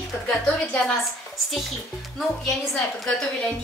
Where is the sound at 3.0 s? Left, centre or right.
Centre.